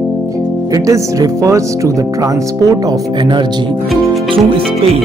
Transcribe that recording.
It is refers to the transport of energy through space.